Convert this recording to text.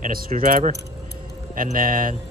and a screwdriver. And then